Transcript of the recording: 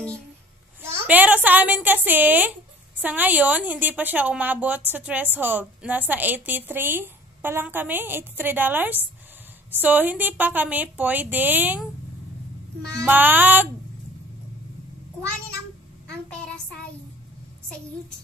Pero sa amin kasi, sa ngayon, hindi pa siya umabot sa threshold. Nasa 83 pa lang kami, $83. So, hindi pa kami pwedeng Kuhanin ang pera sa YouTube.